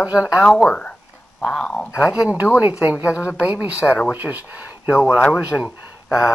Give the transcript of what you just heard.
An hour. Wow. And I didn't do anything because I was a babysitter, which is, you know, when I was in